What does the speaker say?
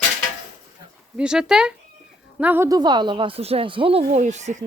Біжите? Нагодувала вас уже з головою всіх.